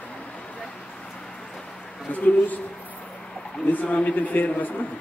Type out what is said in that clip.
Hast du Lust? Willst du mal mit den Pferden was machen?